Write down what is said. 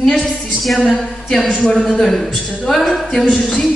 Neste sistema temos o armador e o pescador, temos os